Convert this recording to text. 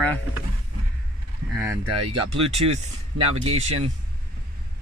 And you got Bluetooth navigation.